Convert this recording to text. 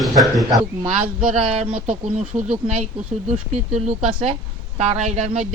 মাছ ধরার মতো কোনো সুযোগ নাই। কিছু দুষ্কৃত লোক আছে, তারা এটার মধ্যে।